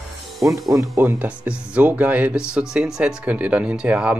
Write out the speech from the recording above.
Und, und, und. Das ist so geil. Bis zu 10 Sets könnt ihr dann hinterher haben.